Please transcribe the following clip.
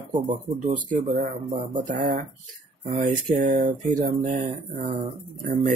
आपको बखूर दोष के बताया। इसके फिर हमने।